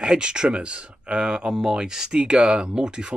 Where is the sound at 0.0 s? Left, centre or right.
Centre.